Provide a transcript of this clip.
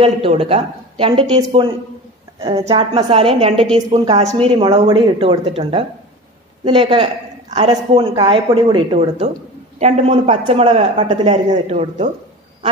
ഇട്ട് കൊടുക്കാം. 2 ടീസ്പൂൺ ചാട്ട് മസാലയും 2 ടീസ്പൂൺ കാശ്മീരി മുളക് പൊടിയും ഇട്ട് കൊടുത്തിട്ടുണ്ട്. ഇതിലേക്ക് അര സ്പൂൺ കായപ്പൊടി കൂടി ഇട്ട് കൊടുത്തു. 2-3 പച്ചമുളക് വട്ടത്തിലരിഞ്ഞത് ഇട്ട് കൊടുത്തു.